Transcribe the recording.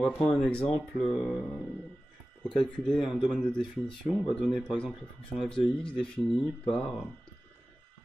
On va prendre un exemple pour calculer un domaine de définition. On va donner par exemple la fonction f de x définie par